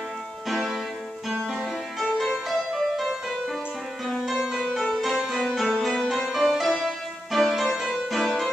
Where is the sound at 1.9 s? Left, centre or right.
Centre.